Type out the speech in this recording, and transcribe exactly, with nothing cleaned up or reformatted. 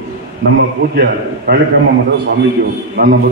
ನಮ್ಮ ಪೂಜ್ಯ ಕಾಳಿಕಾಂಬ ಮಠದ ಸ್ವಾಮೀಜಿಯವರು ನನ್ನ.